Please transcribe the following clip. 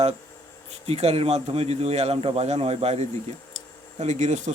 স্পিকারের মাধ্যমে যদি ওই অ্যালার্মটা বাজানো হয় বাইরের দিকে, তাহলে গৃহস্থ।